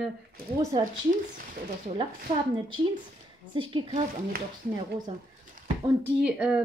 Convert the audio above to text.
Rosa Jeans oder so lachsfarbene Jeans sich gekauft. Oh nee, doch, ist mehr rosa. Und die